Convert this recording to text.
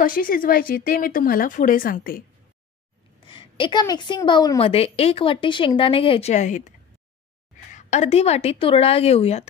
कशी शिजवायची ते मी तुम्हाला पुढे सांगते. एका मिक्सिंग बाउलमध्ये 1 वाटी शेंगदाणे घ्यायचे आहेत. अर्धी वाटी तूरडाळ घेऊयात.